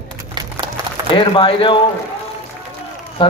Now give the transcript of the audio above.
এর বাইরেও।